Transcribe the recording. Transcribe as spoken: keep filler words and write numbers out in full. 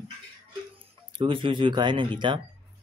Sugi sui sui kai na kita.